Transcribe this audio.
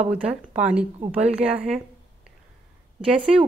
अब उधर पानी उबल गया है। जैसे ही।